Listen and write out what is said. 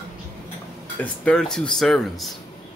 It's 32 servings.